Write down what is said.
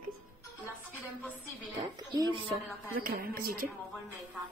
Так, и все. Закрываем, подождите.